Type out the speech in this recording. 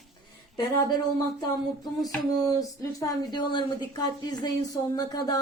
Beraber olmaktan mutlu musunuz? Lütfen videolarımı dikkatli izleyin sonuna kadar.